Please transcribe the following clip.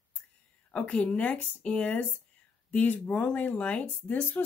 Okay, next is these Rollei lights. This was